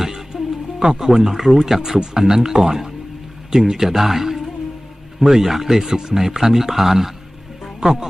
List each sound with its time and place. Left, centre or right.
0.0 s music: centre
0.8 s speech: right